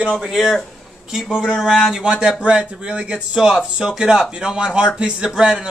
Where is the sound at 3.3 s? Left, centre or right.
Centre.